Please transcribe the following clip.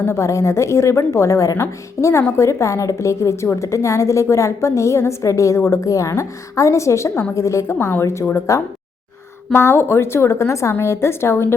എന്ന് പറയുന്നത് ഈ റിബൺ പോലെ വരണം. ഇനി നമുക്കൊരു പാൻ അടുപ്പിലേക്ക് വെച്ച് കൊടുത്തിട്ട് ഞാനിതിലേക്ക് ഒരു അല്പം നെയ്യ് ഒന്ന് സ്പ്രെഡ് ചെയ്ത് കൊടുക്കുകയാണ്. അതിനുശേഷം നമുക്കിതിലേക്ക് മാവ് ഒഴിച്ചു കൊടുക്കാം. മാവ് ഒഴിച്ചു കൊടുക്കുന്ന സമയത്ത് സ്റ്റൗവിന്റെ